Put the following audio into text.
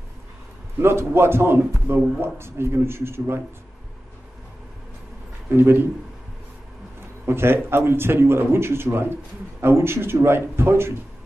Not what on, but what are you going to choose to write? Anybody? Okay, I will tell you what I would choose to write. I would choose to write poetry.